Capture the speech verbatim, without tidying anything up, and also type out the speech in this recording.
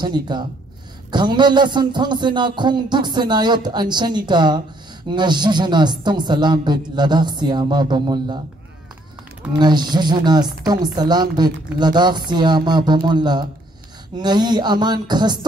Shanika khangme lasun phang se na khong duk se na yot anshanika nga jujuna stong salam bet Ladakh si ama bamonla nga jujuna stong salam bet Ladakh si ama bamonla ngai aman khas।